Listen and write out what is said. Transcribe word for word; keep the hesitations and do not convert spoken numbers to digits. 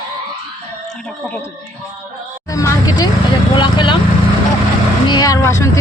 একটা ফটো তুলি। মার্কেটে এই যে গোলা খেলাম, মেয়ে আর বাসন্তী।